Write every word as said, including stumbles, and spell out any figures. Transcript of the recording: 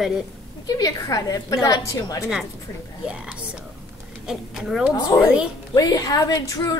Credit. Give you credit, but No, not too much. Not, it's pretty bad. Yeah, so. And emeralds, oh, really? We have intruders.